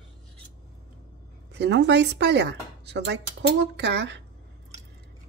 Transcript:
Você não vai espalhar, só vai colocar.